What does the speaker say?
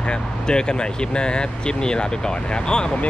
ครับเจอกันใหม่คลิปหน้าครับคลิปนี้ลาไปก่อนนะครับอ๋อผม